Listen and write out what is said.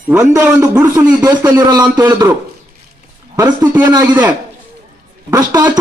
ಒಂದೇ ಒಂದು ಗುಡಿಸಲು ಈ ದೇಶದಲ್ಲಿ ಇರಲ್ಲ ಅಂತ ಹೇಳಿದ್ರು. ಪರಿಸ್ಥಿತಿ ಏನಾಗಿದೆ? ಭ್ರಷ್ಟಾಚಾರ.